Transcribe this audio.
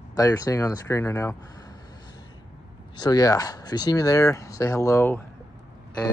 That you're seeing on the screen right now. So yeah, if you see me there, say hello.